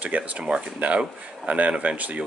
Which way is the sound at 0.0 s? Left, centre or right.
Right.